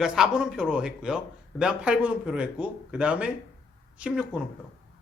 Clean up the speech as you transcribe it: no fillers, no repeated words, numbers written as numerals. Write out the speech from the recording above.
4분음표로 했고요. 그 다음 8분음표로 했고, 그 다음에 16분음표로.